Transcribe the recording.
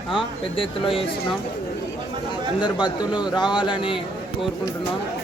పెద్ద ఎత్తులో చేస్తున్నాం. అందరు భక్తులు రావాలని కోరుకుంటున్నాం.